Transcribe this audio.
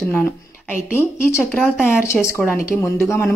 అయితే ఈ చక్రాలు తయారు చేసుకోవడానికి ముందుగా మనం